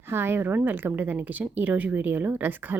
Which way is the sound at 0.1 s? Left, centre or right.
Right.